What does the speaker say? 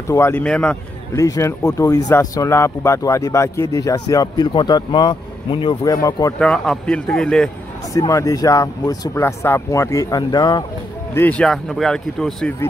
Bato a li menm, li jwenn otorizasyon la pou bato a debake. Deja se anpil kontantman, moun yo vrèman kontan, anpil trelè siman deja sou plas sa pou antre anndan. Deja nou pral kite w swiv.